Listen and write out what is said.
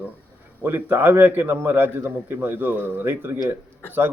ಒಲಿ ತಾವ್ಯಾಕೆ ನಮ್ಮ ರಾಜ್ಯದ ಇದು ರೈತರಿಗೆ ಸಾಗು.